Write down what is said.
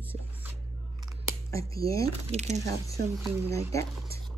At the end, you can have something like that.